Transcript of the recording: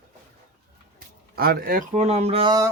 আর এখন আমরা